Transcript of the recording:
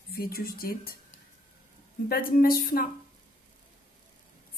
فيديو جديد. من بعد ما شفنا.